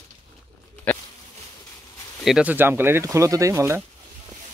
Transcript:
এটা হচ্ছে জাম কালার। এটা একটু খোলো তো দেই মালটা।